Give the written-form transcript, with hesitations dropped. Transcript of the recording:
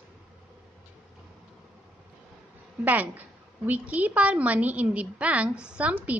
Bank. We keep our money in the bank. Some people